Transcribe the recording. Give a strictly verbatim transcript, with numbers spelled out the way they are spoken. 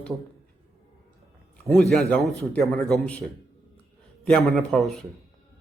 હું જ્યાં જાઉં છું ત્યાં મને ગમશે, ત્યાં મને ફાવશે.